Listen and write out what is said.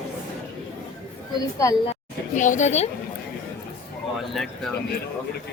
Full ಕಲ್ಲ. ಯಾವ್ದದು? Walnut.